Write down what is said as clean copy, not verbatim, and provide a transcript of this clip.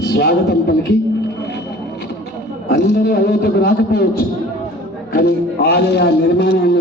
స్వాగతం పలికి అందరూ అయోధ్యకు రాకపోవచ్చు, కానీ ఆలయ నిర్మాణాన్ని.